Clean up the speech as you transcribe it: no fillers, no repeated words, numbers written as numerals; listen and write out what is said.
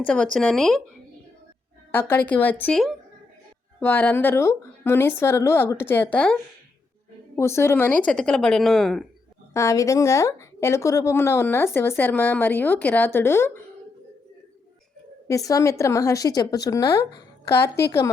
వచ్చునని అక్కడికి వచ్చి వారందరూ మునీశ్వరులు అగుటచేత ఉసూరుమని చతికిలబడెను. ఆ విధంగా ఎలుక రూపమున ఉన్న శివశర్మ మరియు కిరాతుడు విశ్వామిత్ర మహర్షి చెప్పుచున్న కార్తీక.